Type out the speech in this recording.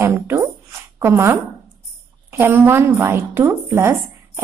m2 comma m1 y2 plus.